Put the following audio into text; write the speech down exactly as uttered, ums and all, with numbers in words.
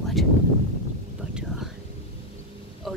What? But, uh, oh.